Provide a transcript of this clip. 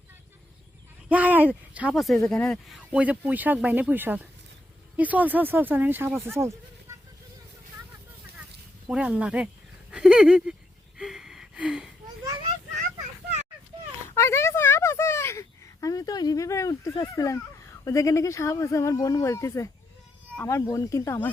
আয় আয়, সাপ আছে যেখানে, ওই যে পুঁই শাক বাইনে পুঁই শাক। এই চল চল চল চল, এখানে সাপ আছে, চল। ওরে আল্লাহ রে, ওই জায়গায় সাপ আছে। আমি তো ওই রিভারে উঠতে চাচ্ছিলাম, ওই জায়গায় নাকি সাপ আছে, আমার বোন বলতেছে। আমার বোন কিন্তু আমার।